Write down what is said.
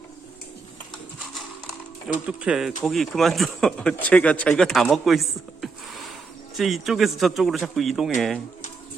어떡해. 거기 그만 줘. 제가 자기가 다 먹고 있어. 쟤 이쪽에서 저쪽으로 자꾸 이동해.